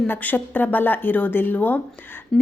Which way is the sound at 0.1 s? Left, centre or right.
Left.